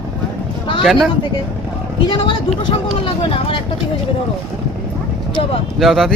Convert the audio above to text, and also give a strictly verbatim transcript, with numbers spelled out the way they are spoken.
কেন? এখান থেকে কি জানো বলে, দুটো শ্যাম্পু আমার লাগবে না, আমার একটাতেই হয়ে যাবে। ধরো জবা। যাও তাড়াতাড়ি।